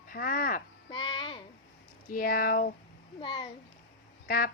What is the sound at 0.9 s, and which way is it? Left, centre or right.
Speech, centre.